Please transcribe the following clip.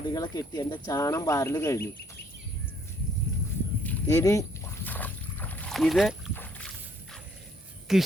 ആടുകളെ കെട്ടി എന്റെ ചാണം വാരൽ കഴിഞ്ഞു. ഇനി ഇത്.